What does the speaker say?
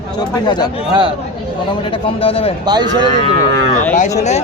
24,000। হ্যাঁ। মোটামুটি এটা কম দেওয়া যাবে? 22 হলে দিয়ে দেবো। 22 হলে।